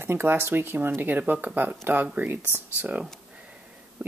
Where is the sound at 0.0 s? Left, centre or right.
Right.